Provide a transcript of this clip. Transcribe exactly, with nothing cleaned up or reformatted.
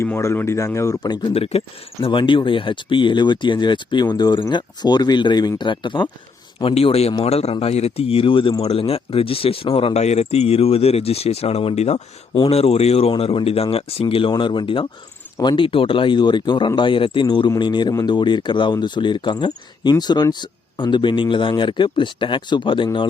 Model வண்டி தாங்க விற்பனைக்கு வந்திருக்கு. இந்த வண்டியுடைய ஹெச்பி எழுபத்தி அஞ்சு ஹெச்பி வந்து வருங்க. Four wheel driving tractor தான். வண்டியுடைய மாடல் ரெண்டாயிரத்தி இருபது மாடலுங்க. ரெஜிஸ்ட்ரேஷனும் ரெண்டாயிரத்தி இருபது ரெஜிஸ்ட்ரேஷனான வண்டி தான். ஓனர் ஒரே ஒரு ஓனர் வண்டி தாங்க. சிங்கிள் ஓனர் வண்டி தான். வண்டி டோட்டலாக இது வரைக்கும் ரெண்டாயிரத்தி நூறு மணி நேரம் வந்து ஓடி இருக்கிறதா வந்து சொல்லியிருக்காங்க. இன்சூரன்ஸ் வந்து பெண்டிங்கில் தாங்க இருக்குது. ப்ளஸ் டேக்ஸும் பார்த்தீங்கன்னாலும்.